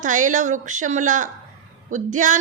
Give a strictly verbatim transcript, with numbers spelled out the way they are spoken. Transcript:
తైల వృక్షముల ఉద్యాన.